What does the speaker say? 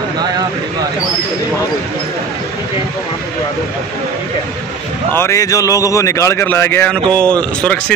और ये जो लोगों को निकाल कर लाया गया है उनको सुरक्षित।